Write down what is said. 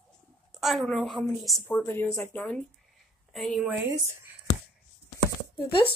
I don't know how many support videos I've done. Anyways, this